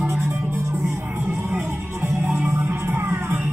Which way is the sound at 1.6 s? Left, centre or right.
Right.